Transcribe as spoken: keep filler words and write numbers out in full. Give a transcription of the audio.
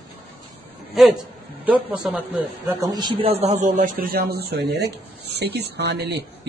Evet, dört basamaklı rakamı işi biraz daha zorlaştıracağımızı söyleyerek sekiz haneli.